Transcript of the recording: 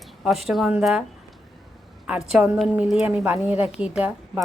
অষ্টগন্ধা আর চন্দন মিলিয়ে আমি বানিয়ে রাখি এটা।